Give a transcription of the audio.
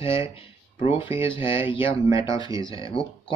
है, प्रोफेज है या मेटाफेज है, वो।